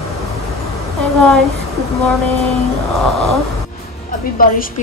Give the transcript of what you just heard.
Hey guys, good morning. अभी बारिश भी।